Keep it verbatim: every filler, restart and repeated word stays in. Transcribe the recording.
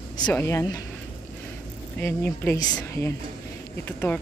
So, ayan. Ayan yung place. Ayan. Ito tour.